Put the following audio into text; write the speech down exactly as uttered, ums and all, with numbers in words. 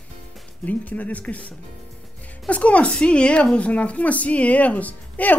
Link na descrição. Mas como assim erros, Renato? Como assim erros? Erros.